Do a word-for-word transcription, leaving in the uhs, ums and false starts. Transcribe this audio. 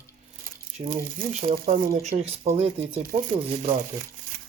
Чим їх більше, я впевнений, якщо їх спалити і цей попіл зібрати,